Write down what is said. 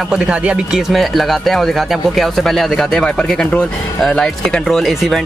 आपको दिखा दिया, अभी केस में लगाते हैं और दिखाते हैं आपको क्या। उससे पहले दिखाते हैं वाइपर के कंट्रोल, लाइट्स के control, AC vent.